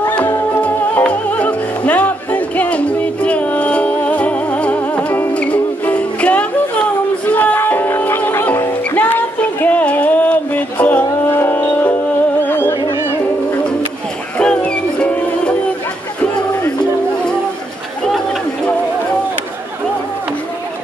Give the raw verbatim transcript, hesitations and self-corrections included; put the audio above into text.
Nothing can be done. Comes love, nothing can be done. Comes love, comes love, comes love, comes love.